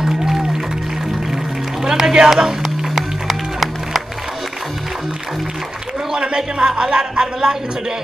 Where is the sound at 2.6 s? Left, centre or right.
Centre.